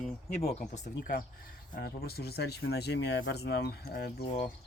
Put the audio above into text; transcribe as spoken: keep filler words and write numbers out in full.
Nie było kompostownika, e, po prostu rzucaliśmy na ziemię, bardzo nam e, było